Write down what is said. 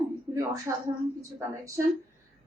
এগুলি অসাধারণ কিছু কালেকশন।